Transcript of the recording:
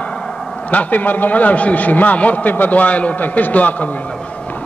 لہتے مردم ہمشی گوشی، ما مرتے پہ دعا لوٹا، ہچ دعا قبول نہ۔